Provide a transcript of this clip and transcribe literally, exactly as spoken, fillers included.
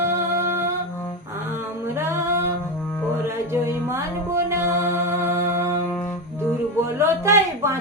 আমরা পরাজয় মানব না, দুর্বলতায়।